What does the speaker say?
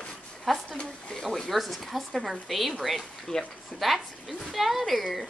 Customer oh wait, yours is customer favorite. Yep. So that's even better.